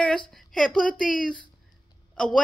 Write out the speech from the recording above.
Had put these away.